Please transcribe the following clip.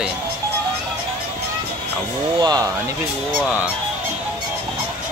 วัวอันนี้พี่วัว